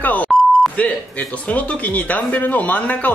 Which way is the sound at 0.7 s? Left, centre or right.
Left.